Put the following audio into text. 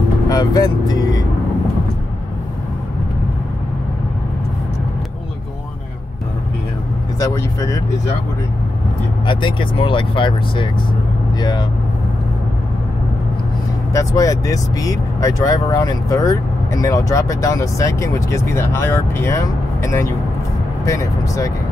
Aventi. Only go on at RPM. Is that what you figured? Is that what it? Yeah. I think it's more like 5 or 6. Yeah. That's why at this speed, I drive around in third, and then I'll drop it down to second, which gives me the high RPM, and then you pin it from second.